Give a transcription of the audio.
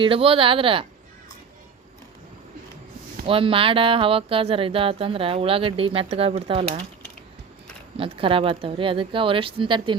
ಇಡ್ಬೋದು, ಆದ್ರೆ ಒಮ್ಮೆ ಮಾಡ ಹವಕ್ಕ ಜರ ಇದು ಆತಂದ್ರೆ ಉಳ್ಳಾಗಡ್ಡಿ ಮೆತ್ತಗಾಗ್ಬಿಡ್ತಾವಲ್ಲ, ಮತ್ತು ಖರಾಬ್ ಆತಾವ್ರಿ. ಅದಕ್ಕೆ ಅವ್ರು ಎಷ್ಟು ತಿಂತಾರೆ.